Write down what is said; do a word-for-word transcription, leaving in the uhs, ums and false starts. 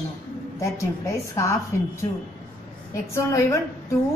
That implies half into x one y one two.